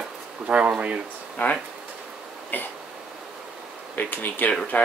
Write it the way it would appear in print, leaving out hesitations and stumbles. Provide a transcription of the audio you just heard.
Retire one of my units. Alright. Wait, can you get it retired?